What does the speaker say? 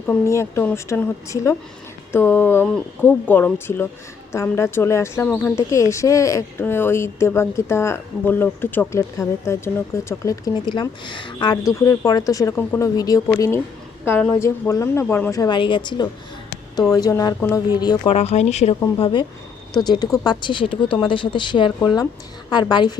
এরকম নিয়ে একটা অনুষ্ঠান হচ্ছিল, তো খুব গরম ছিল। তো আমরা চলে আসলাম ওখান থেকে। এসে একটু ওই দেবাঙ্কিতা বললো একটু চকলেট খাবে, তার জন্য ওকে চকলেট কিনে দিলাম। আর দুপুরের পরে তো সেরকম কোনো ভিডিও করিনি, কারণ ওই যে বললাম না বরমশাই বাড়ি গেছিলো, তো ওই জন্য আর কোনো ভিডিও করা হয়নি সেরকমভাবে। তো যেটুকু পাচ্ছি সেটুকু তোমাদের সাথে শেয়ার করলাম। আর বাড়ি।